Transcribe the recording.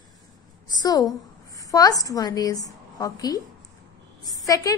So first one is hockey, second